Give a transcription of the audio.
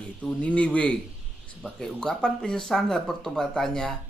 yaitu Niniwe, sebagai ungkapan penyesalan dan pertobatannya.